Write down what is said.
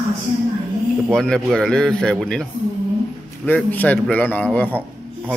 တပီၤန့ၣ်လဲၤပှ့ၤအီၣ်တၢ်လၢစဲးပူၤန့ၣ်လီၤ. လၢစဲးတဖျၢၣ်လီၤနီၤ, အဝဲ ห้อง